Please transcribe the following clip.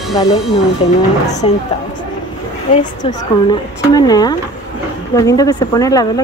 Vale 99 centavos. Esto es con una chimenea. Lo lindo que se pone la vela.